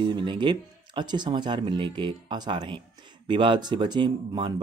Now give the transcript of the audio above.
मिलेंगे, अच्छे समाचार मिलने के आसार हैं। विवाद से बचें, मान।